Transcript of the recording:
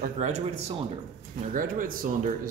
Our graduated cylinder. And our graduated cylinder is